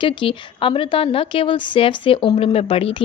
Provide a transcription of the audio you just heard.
क्योंकि अमृता न केवल सैफ से उम्र में बड़ी थी।